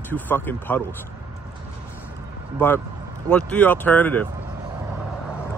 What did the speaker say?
Two fucking puddles. But what's the alternative?